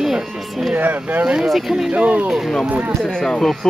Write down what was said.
Yeah, very Why is he coming back? No more than 6 hours.